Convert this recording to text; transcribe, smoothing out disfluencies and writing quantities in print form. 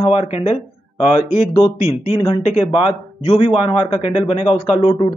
Our candle 1 2 3, 3 घंटे के बाद जो भी 1 आवर का कैंडल बनेगा उसका लो टूटता।